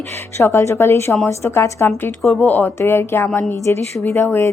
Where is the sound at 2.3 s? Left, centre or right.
Left.